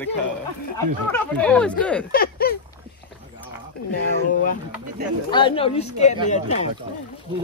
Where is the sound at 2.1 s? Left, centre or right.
Left.